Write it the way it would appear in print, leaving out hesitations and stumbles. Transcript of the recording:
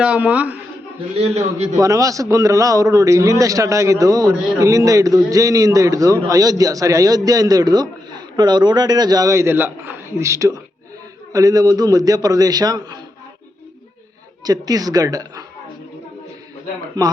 ರಾಮ ವನವಾಸಕ್ಕೆ ಬಂದ್ರಲ್ಲ ಅವರು ನೋಡಿ, ಇಲ್ಲಿಂದ ಸ್ಟಾರ್ಟ್ ಆಗಿದ್ದು, ಇಲ್ಲಿಂದ ಹಿಡಿದು ಉಜ್ಜಯಿನಿಯಿಂದ ಹಿಡಿದು ಅಯೋಧ್ಯ, ಸಾರಿ ಅಯೋಧ್ಯೆಯಿಂದ ಹಿಡಿದು ನೋಡಿ ಅವ್ರು ಓಡಾಡಿರೋ ಜಾಗ ಇದೆಲ್ಲ ಇದಿಷ್ಟು. ಅಲ್ಲಿಂದ ಬಂದು ಮಧ್ಯಪ್ರದೇಶ, ಛತ್ತೀಸ್ಗಢ.